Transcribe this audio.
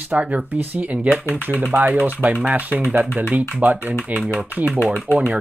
Start your PC and get into the BIOS by mashing that delete button in your keyboard on your